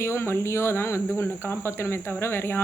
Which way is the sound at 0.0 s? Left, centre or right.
Left.